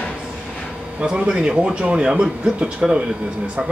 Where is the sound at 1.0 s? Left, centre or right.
Centre.